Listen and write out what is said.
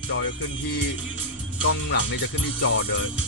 จอจะขึ้นที่ กล้องหลังเนี่ยจะขึ้นที่จอเลย